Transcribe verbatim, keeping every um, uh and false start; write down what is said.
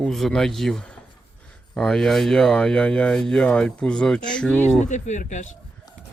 Пузо наїв. Ай-яй-яй, ай-яй-яй, Та їж, пузочу. Не ти фиркаш.